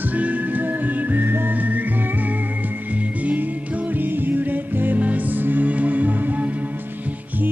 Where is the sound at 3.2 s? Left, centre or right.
Right.